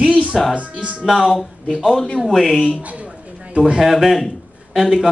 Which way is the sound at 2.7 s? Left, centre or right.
Right.